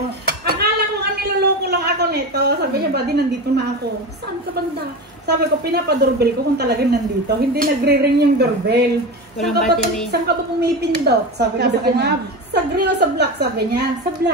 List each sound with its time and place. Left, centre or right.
0.6 s a sound: right
5.2 s a woman's voice: right
9.4 s speech: centre
10.2 s a woman's voice: right